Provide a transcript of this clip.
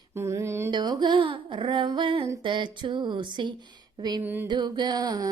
ముందుగా రవంత చూసి విందుగా.